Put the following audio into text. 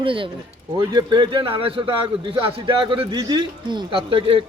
ঘুরে যাবে। ওই যে পেয়েছেন 250 টাকা, 280 টাকা করে দিয়েছি, তার থেকে।